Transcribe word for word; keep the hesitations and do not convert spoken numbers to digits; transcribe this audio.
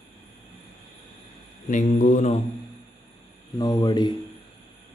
Ninguno, nobody.